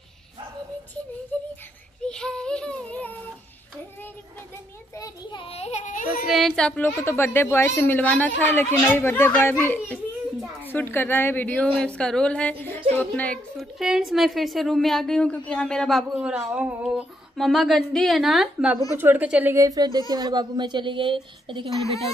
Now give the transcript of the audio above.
तो फ्रेंड्स आप लोग को तो बर्थडे बॉय से मिलवाना था, लेकिन अभी बर्थडे बॉय भी शूट कर रहा है, वीडियो में उसका रोल है, तो अपना एक शूट। फ्रेंड्स मैं फिर से रूम में आ गई हूँ क्योंकि यहाँ मेरा बाबू हो रहा हो, मम्मा गंदी है ना, बाबू को छोड़ के चली गई। फ्रेंड्स देखिए मेरे बाबू मैं चली गई, ये देखिए मेरा बेटा।